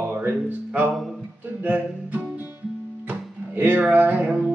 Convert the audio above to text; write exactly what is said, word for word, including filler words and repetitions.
Is cold today. Here I am.